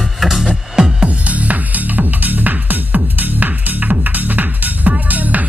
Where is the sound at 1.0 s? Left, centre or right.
Right.